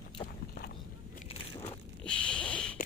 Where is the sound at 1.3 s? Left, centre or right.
Left.